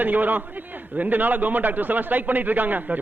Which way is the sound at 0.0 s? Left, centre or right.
Right.